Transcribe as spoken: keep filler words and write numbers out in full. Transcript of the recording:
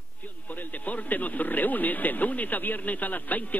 Por el deporte nos reúne de lunes a viernes a las veinte.